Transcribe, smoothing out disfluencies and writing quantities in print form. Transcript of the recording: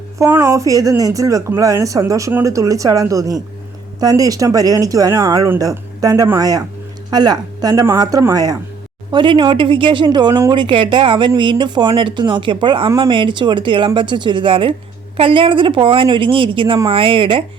Phone off ചെയ്ത് നെഞ്ചിൽ വെക്കുമ്പോൾ അവന് സന്തോഷം കൊണ്ട് തുള്ളിച്ചാടാൻ തോന്നി. തന്റെ ഇഷ്ടം പരിഗണിക്കുവാനും ആളുണ്ട്. തന്റെ മായ. അല്ല, തന്റെ മാത്രം മായ. ഒരു നോട്ടിഫിക്കേഷൻ ടോണും കൂടി കേട്ട് അവൻ വീണ്ടും ഫോൺ എടുത്തു നോക്കിയപ്പോൾ അമ്മ മേടിച്ചു കൊടുത്ത ഇളമ്പച്ച ചുരിദാറിൽ കല്യാണത്തിന് പോകാൻ ഒരുങ്ങിയിരിക്കുന്ന മായയുടെ.